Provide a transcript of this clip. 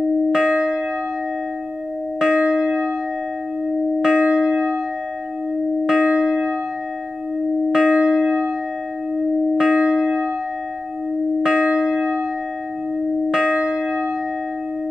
(no speech)